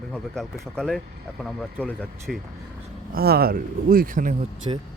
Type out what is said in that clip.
হবে কালকে সকালে। এখন আমরা চলে যাচ্ছি। আর ওইখানে হচ্ছে।